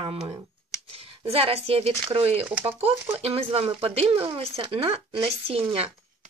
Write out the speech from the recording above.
Зараз я відкрою упаковку і ми з вами подивимося на насіння.